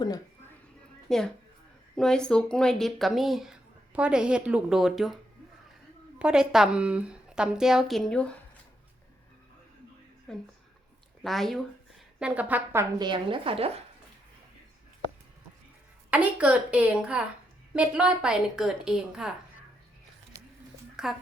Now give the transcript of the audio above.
พุ่นน่ะ เนี่ย หน่วยสุกหน่วยดิบก็มีพอได้เฮ็ดลูกโดดอยู่ พอได้ตำแจ่วกินอยู่ นั่นหลายอยู่ นั่นก็ผักปังแดงเด้อค่ะเด้อ อันนี้เกิดเองค่ะ เม็ดลอยไปนี่เกิดเองค่ะ คัก